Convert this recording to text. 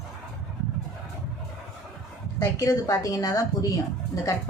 தைக்கிறது பார்த்தீங்கன்னா தான் புரியும். இந்த கட்.